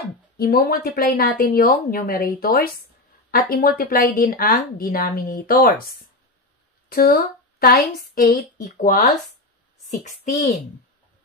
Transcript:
Imo-multiply natin yung numerators at i-multiply din ang denominators. 2 times 8 equals 16.